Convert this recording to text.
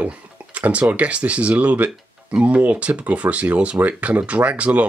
And so I guess this is a little bit more typical for a seahorse, where it kind of drags along.